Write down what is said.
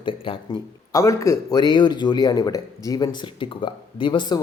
രാജ്ഞി. അവൾക്ക് ഒരേ ഒരു ജോലിയാണിവിടെ, ജീവൻ സൃഷ്ടിക്കുക. ദിവസവും.